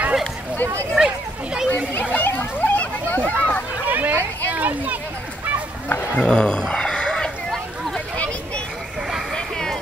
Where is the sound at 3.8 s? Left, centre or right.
Right.